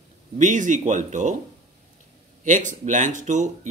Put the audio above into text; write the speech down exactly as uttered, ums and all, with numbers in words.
B is equal to x belongs to.